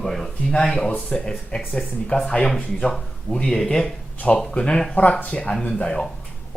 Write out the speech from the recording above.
거예요. Deny us access니까 4형식이죠. 우리에게 접근을 허락치 않는다요.